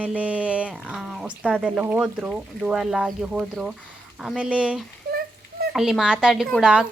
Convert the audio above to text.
ಆಮೇಲೆ ಉಸ್ತಾದೆಲ್ಲ ಹೋದರು, ದುವಾ ಎಲ್ಲ ಆಗಿ ಹೋದರು. ಆಮೇಲೆ ಅಲ್ಲಿ ಮಾತಾಡಲಿಕ್ಕೆ ಕೂಡ.